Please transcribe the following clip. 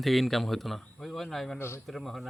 থেকে ইনকাম হতো না। ওই নাই মানে হয়তো।